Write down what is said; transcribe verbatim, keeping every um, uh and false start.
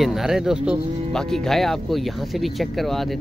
ये नर है दोस्तों। बाकी गाय आपको यहाँ से भी चेक करवा देते।